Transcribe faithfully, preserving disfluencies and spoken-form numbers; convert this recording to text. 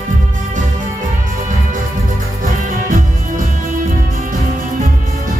(no speech)